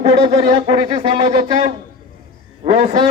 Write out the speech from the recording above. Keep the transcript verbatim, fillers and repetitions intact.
पुढे जर या कुरेशी समाजाच्या व्यवसाय.